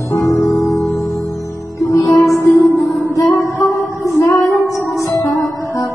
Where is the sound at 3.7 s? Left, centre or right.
Left.